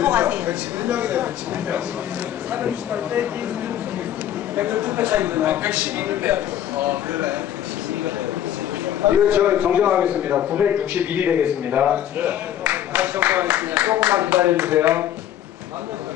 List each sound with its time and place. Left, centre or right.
0.0 s a man's voice: right
4.6 s a man's voice: right
8.8 s a man's voice: right